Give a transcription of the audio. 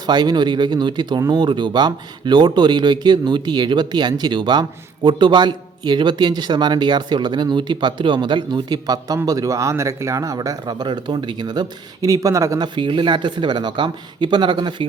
5-ന് ഒരു കിലോയ്ക്ക് 190 രൂപ, ലോട്ട് ഒരു കിലോയ്ക്ക് 175 രൂപ, ഒട്ടുപാൽ 75% DRC ഉള്ളതിന് 110 രൂപ മുതൽ 119 രൂപ ആ നിരക്കിലാണ് അവിടെ റബ്ബർ എടുത്തുകൊണ്ടിരിക്കുന്നത്. ഇനി ഇപ്പം നടക്കുന്ന ഫീൽഡ് ലാറ്റക്സിന്റെ വില നോക്കാം. ഇപ്പം നടക്കുന്ന ഫീൽഡ്